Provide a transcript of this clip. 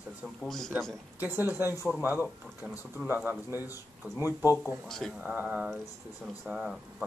Administración Pública. Sí. ¿Qué se les ha informado? Porque a nosotros, a los medios, pues muy poco se nos ha